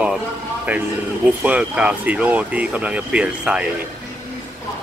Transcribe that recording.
เป็น woofer Ground Zero ที่กำลังจะเปลี่ยนใส่